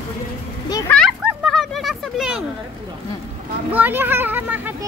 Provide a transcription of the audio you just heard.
देखा आपको बहुत बड़ा शिवलिंग। बोले हर हर महादेव।